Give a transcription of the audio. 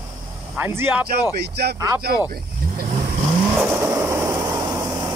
Anzia hapo. Ichape, ichape, Hapo. ichape.